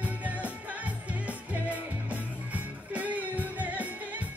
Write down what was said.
The crisis came. Through you, then.